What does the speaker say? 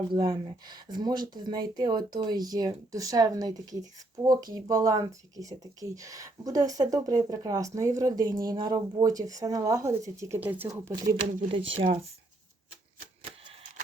Проблеми. Зможете знайти отой душевний такий спокій, баланс якийсь такий. Буде все добре і прекрасно, і в родині, і на роботі, все налагодиться, тільки для цього потрібен буде час.